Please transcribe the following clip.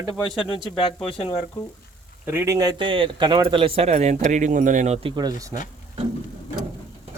Front position నుంచి back position వరకు reading అయితే కనబడతలేదు సార్. అది ఎంత రీడింగ్ ఉందో నేను ఒత్తి కూడా చూసిన.